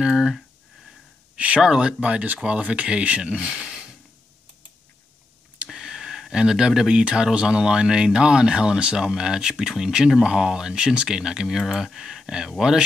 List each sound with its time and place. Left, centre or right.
0.0 s a sound: centre
1.3 s speech: centre
5.7 s speech: centre